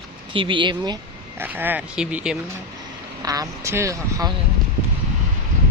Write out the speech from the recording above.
TBM ไงTBM นะครับตามชื่อของเขาเลยนะ